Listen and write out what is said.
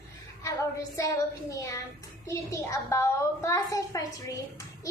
I'm of the same opinion. Do you think about glasses factory?